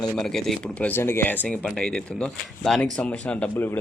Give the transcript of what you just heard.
మనకైతే ఇప్పుడు ప్రజెంట్గా యాసంగి పంట ఏదైతే ఉందో దానికి సంబంధించిన డబ్బులు.